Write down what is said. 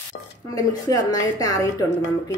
നമ്മുടെ മിക്സി നന്നായിട്ട് ആറിയിട്ടുണ്ട്. നമുക്ക്.